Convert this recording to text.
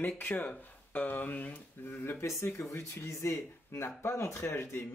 Mais que le PC que vous utilisez n'a pas d'entrée HDMI.